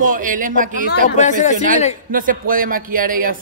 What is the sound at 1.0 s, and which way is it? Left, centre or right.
Speech, left.